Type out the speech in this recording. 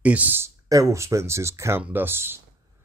It's Errol Spence's camp that's